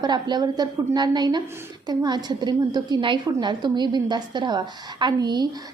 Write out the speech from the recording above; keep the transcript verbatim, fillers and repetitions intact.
आपल्यावर तर फुटणार नाही ना? तेव्हा छत्री म्हणतो की नाही फुटणार, तुम्ही बिंदास्त राहा. आणि.